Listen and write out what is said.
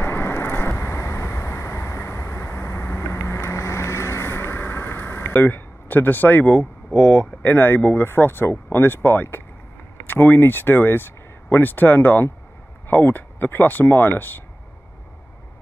So to disable or enable the throttle on this bike, all you need to do is, when it's turned on, hold the plus and minus.